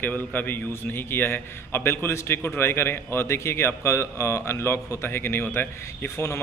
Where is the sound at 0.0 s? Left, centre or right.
Left.